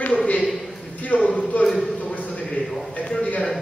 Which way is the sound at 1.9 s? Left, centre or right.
Left.